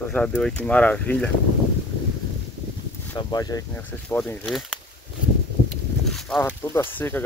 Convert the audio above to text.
Graças a Deus aí, que maravilha. Essa baixa aí que nem vocês podem ver. Tava toda seca,